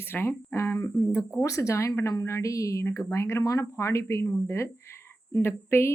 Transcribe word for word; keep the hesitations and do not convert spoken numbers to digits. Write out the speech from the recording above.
பேசுகிறேன். இந்த course join பண்ண முன்னாடி எனக்கு பயங்கரமான பாடி பெயின் உண்டு. இந்த பெயின்.